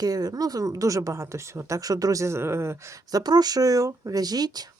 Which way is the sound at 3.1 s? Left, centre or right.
Right.